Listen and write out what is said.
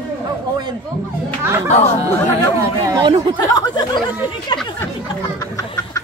Owen. Mao.